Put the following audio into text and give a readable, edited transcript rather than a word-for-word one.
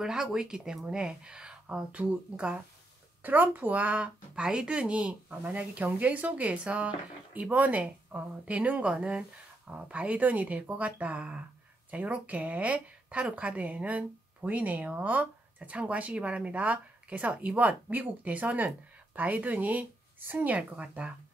하고 있기 때문에 그러니까 트럼프와 바이든이 만약에 경쟁 속에서 이번에 되는 거는 바이든이 될 것 같다. 자, 요렇게 타로 카드에는 보이네요. 자, 참고하시기 바랍니다. 그래서 이번 미국 대선은 바이든이 승리할 것 같다.